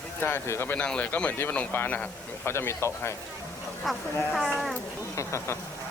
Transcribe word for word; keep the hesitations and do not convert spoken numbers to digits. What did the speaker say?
ใช่ถือเข้าไปนั่งเลยก็เหมือนที่พนมปานนะครับเขาจะมีโต๊ะให้ ขอบคุณค่ะ